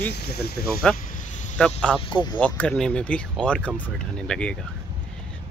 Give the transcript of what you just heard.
ठीक लेवल पे होगा तब आपको वॉक करने में भी और कंफर्ट आने लगेगा।